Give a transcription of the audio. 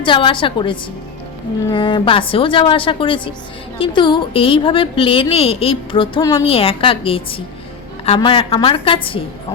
যাওয়া আসা করেছি, বাসেও যাওয়া আসা করেছি, কিন্তু এইভাবে প্লেনে এই প্রথম আমি একা গেছি। আমার কাছে।